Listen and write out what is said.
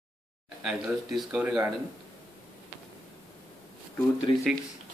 Address Discovery Garden, 236.